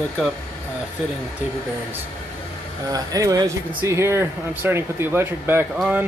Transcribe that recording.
Look up fitting taper bearings. Anyway, as you can see here, I'm starting to put the electric back on.